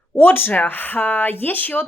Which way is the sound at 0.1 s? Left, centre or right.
Left.